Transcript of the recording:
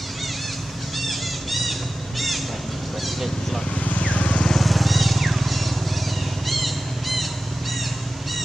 Pait, pait, pait.